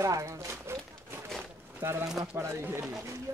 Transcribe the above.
Tragan, tardan más para digerir.